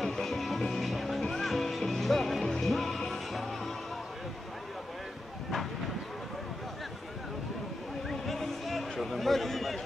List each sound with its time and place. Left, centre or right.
0.0 s music: centre
8.1 s a sound: centre
9.0 s chatter: centre